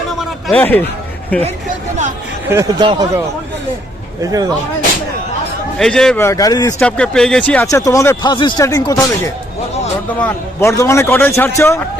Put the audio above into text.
এই দাও দাও, এই যে দাও। এই যে গাড়ির স্টাফকে পেয়ে গেছি। আচ্ছা, তোমাদের ফার্স্ট স্টার্টিং কোথা থেকে? বর্ধমান। বর্ধমানে কটায় ছাড়ছো?